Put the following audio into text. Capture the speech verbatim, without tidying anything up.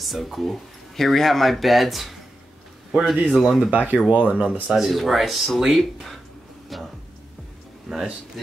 So cool. Here we have my beds. What are these along the back of your wall and on the side of your wall? This is where I sleep. Oh. Nice.